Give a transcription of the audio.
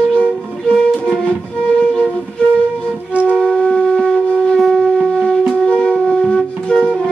(no speech)